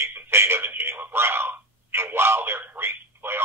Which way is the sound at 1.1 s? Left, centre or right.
Right.